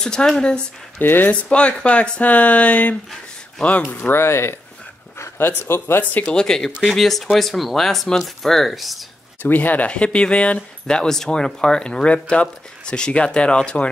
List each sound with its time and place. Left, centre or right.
0.0 s speech: centre
0.9 s speech: left
1.3 s speech: left
4.1 s speech: left
6.2 s speech: centre
9.4 s speech: left